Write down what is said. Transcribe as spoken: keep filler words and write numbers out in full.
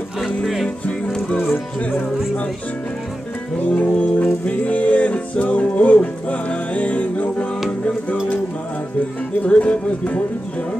Me to the church. Oh, me and it's so, oh my, ain't no one gonna go my bed. Never heard that verse before, did you, John?